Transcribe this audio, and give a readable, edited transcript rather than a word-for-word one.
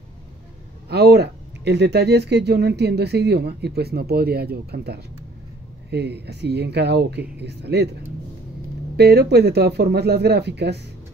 Ahora, el detalle es que yo no entiendo ese idioma y pues no podría yo cantar así en karaoke esta letra. Pero pues de todas formas las gráficas.